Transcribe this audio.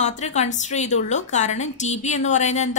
മാത്രമേ കൺസിഡർ ചെയ്തുള്ളൂ. കാരണം TB എന്ന് പറയുന്നത്.